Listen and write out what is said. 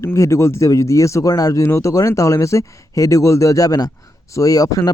টিমকে হেডে গোল দিতে হবে। যদি ইয়েসও করেন আর যদি নোতো করেন তাহলে ম্যাচে হেডে গোল দেওয়া যাবে না। সো এই অপশানটা।